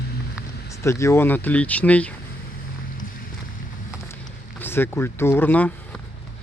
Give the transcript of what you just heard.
Стадіон отличный. Все культурно.